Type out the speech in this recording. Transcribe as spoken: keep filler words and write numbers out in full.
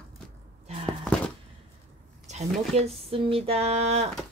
자, 잘 먹겠습니다.